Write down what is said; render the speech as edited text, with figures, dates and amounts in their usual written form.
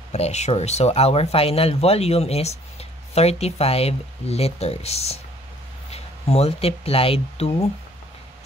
Pressure. So our final volume is 35 liters multiplied to